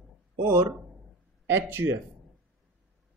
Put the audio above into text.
or HUF.